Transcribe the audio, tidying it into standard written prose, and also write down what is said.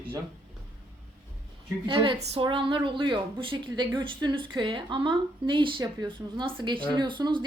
Çekeceğim. Çünkü çok Evet, soranlar oluyor. Bu şekilde göçtüğünüz köye ama ne iş yapıyorsunuz, nasıl geçiniyorsunuz?